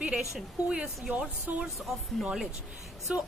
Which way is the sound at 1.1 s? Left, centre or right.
Right.